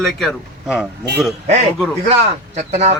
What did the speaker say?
ఎక్కారు. ముగ్గురు. ముగ్గురు. దిగురా చెత్తనా.